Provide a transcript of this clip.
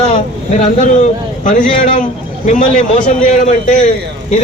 మీరందరూ పనిచేయడం, మిమ్మల్ని మోసం చేయడం అంటే ఇది.